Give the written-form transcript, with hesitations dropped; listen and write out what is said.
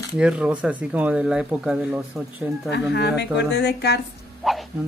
Y es rosa, así como de la época de los 80, donde era Ajá, me acordé de Cars.